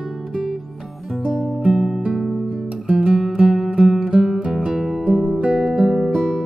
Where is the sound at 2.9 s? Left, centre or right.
Right.